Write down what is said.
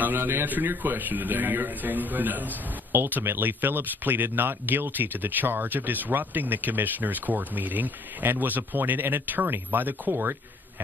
I'm not answering your question today. You're not answering any questions? No. Ultimately, Phillips pleaded not guilty to the charge of disrupting the commissioner's court meeting and was appointed an attorney by the court.